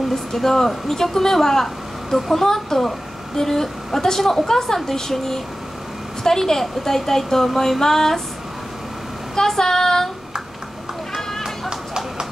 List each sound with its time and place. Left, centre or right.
0.1 s speech: centre
9.3 s speech: centre
11.7 s run: right